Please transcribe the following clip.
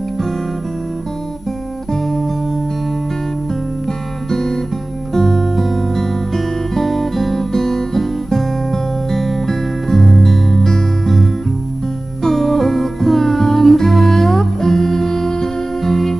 โอ้ความรักเอ่ย